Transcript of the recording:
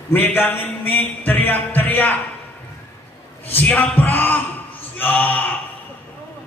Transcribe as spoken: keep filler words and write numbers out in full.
Megangin mic teriak-teriak. Siap perang, siap.